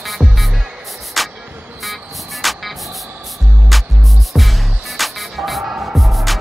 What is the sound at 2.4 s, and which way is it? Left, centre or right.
Music, centre.